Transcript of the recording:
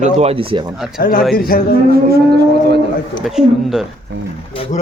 দোয়াই দিছি এখন। আচ্ছা, দোয়াই দিছেন। বেশ সুন্দর।